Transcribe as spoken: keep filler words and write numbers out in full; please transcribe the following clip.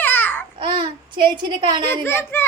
ആ, ചേച്ചിനെ കാണാനില്ല.